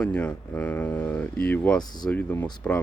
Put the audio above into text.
І вас завідомо справи.